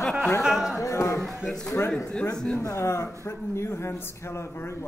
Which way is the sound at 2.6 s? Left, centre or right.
Left.